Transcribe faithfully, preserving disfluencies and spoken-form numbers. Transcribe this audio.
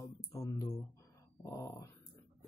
ಒಂದು.